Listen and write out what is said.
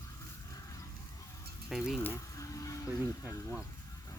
ไปวิ่งไหม ไปวิ่งแข่งงัว